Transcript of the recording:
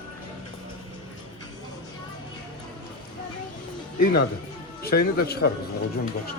İn hadi. Şeyini de çıkar kızım, ucunu da çıkar.